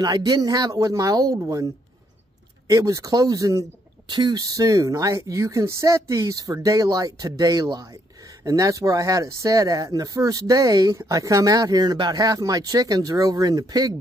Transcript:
I didn't have it with my old one. It was closing too soon. You can set these for daylight to daylight, and that's where I had it set at. And the first day I come out here and about half of my chickens are over in the pig.